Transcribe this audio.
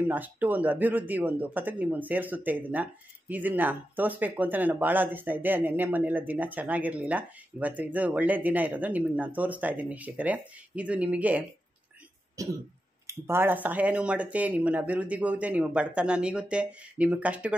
ಅಷ್ಟು ಒಂದು ಅಭಿವೃದ್ಧಿ ಒಂದು ಪಥಕ್ಕೆ ನಿಮ್ಮನ್ನು ಸೇರಿಸುತ್ತೆ. ಇದನ್ನು ತೋರಿಸ್ಬೇಕು ಅಂತ ನಾನು ಭಾಳ ದಿವಸ ಇದೆ. ನಿನ್ನೆ ಮೊನ್ನೆಲ್ಲ ದಿನ ಚೆನ್ನಾಗಿರಲಿಲ್ಲ, ಇವತ್ತು ಇದು ಒಳ್ಳೆಯ ದಿನ ಇರೋದು ನಿಮಗೆ ನಾನು ತೋರಿಸ್ತಾ ಇದ್ದೀನಿ ವೀಕ್ಷಕರೇ. ಇದು ನಿಮಗೆ ಭಾಳ ಸಹಾಯನೂ ಮಾಡುತ್ತೆ, ನಿಮ್ಮನ್ನು ಅಭಿವೃದ್ಧಿಗೆ ಹೋಗುತ್ತೆ, ನಿಮ್ಮ ಬಡತನ ನೀಗುತ್ತೆ, ನಿಮ್ಮ ಕಷ್ಟಗಳು.